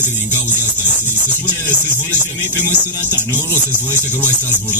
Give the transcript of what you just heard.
Din cauza asta. Și se spune, se zvonește femei pe măsura ta, nu? Nu, se zvonește că nu mai stă.